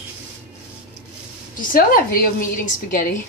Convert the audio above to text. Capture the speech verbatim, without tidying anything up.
Do you saw that video of me eating spaghetti?